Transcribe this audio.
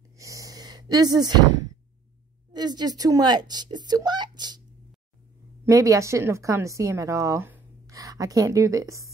This is just too much. It's too much. Maybe I shouldn't have come to see him at all. I can't do this.